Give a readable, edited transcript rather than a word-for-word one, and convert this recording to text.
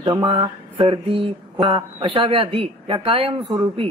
दमा, सर्दी, खोकला अशा व्याधी या कायमस्वरूपी.